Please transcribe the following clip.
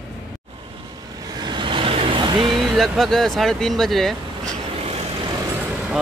अभी लगभग 3:30 बज रहे हैं।